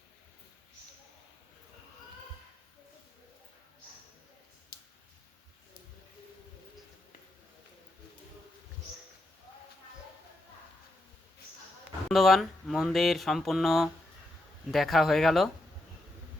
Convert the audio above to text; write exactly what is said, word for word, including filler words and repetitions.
বন্ধুগণ, মন্দির সম্পূর্ণ দেখা হয়ে গেল।